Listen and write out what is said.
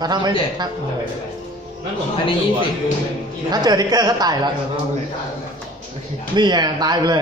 ถ้าไม่ 7 ถ้า อันนี้20 ถ้าเจอ trigger ก็ตายแล้ว นี่ไงตายไปเลย